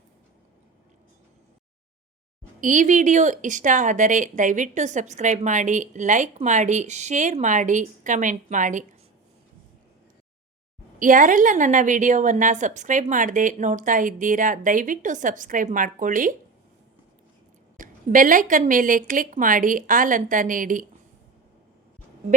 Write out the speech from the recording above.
ಈ ವಿಡಿಯೋ ಇಷ್ಟ ಆದರೆ ದಯವಿಟ್ಟು ಸಬ್ಸ್ಕ್ರೈಬ್ ಮಾಡಿ, ಲೈಕ್ ಮಾಡಿ, ಶೇರ್ ಮಾಡಿ, ಕಮೆಂಟ್ ಮಾಡಿ. ಯಾರೆಲ್ಲ ನನ್ನ ವಿಡಿಯೋವನ್ನು ಸಬ್ಸ್ಕ್ರೈಬ್ ಮಾಡದೆ ನೋಡ್ತಾ ಇದ್ದೀರಾ, ದಯವಿಟ್ಟು ಸಬ್ಸ್ಕ್ರೈಬ್ ಮಾಡ್ಕೊಳ್ಳಿ. ಬೆಲ್ಲೈಕನ್ ಮೇಲೆ ಕ್ಲಿಕ್ ಮಾಡಿ, ಆಲ್ ಅಂತ ನೀಡಿ.